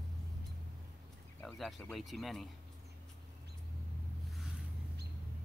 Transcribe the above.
That was actually way too many.